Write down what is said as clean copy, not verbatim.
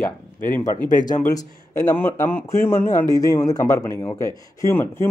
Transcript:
Very important. இப்போ examples நம் human and இதையும் வந்து கம்பேர் பண்ணிக்கோங்க. Okay, human.